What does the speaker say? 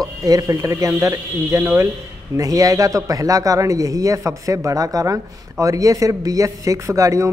Air filter के अंदर engine oil नहीं आएगा। तो पहला कारण यही है, सबसे बड़ा कारण। और ये सिर्फ BS6 गाड़ियों।